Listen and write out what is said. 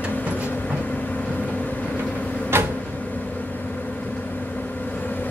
(no speech)